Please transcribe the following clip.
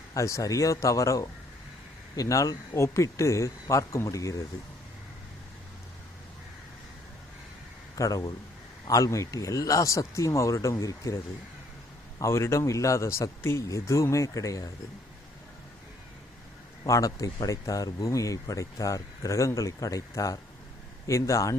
அது சரியோ தவறோ என்னால் ஒப்பிட்டு பார்க்க முடிகிறது. கடவுள் ஆல்மைட்டி, எல்லா சக்தியும் அவரிடம் இருக்கிறது. அவரிடம் இல்லாத சக்தி எதுவுமே கிடையாது. வானத்தை படைத்தார், பூமியை படைத்தார், கிரகங்களை படைத்தார். எந்த